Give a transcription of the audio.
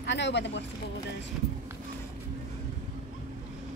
I know where the Worcester board is.